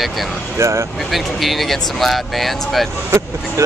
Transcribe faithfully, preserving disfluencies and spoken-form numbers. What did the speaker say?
And Yeah, yeah. we've been competing against some loud bands, but.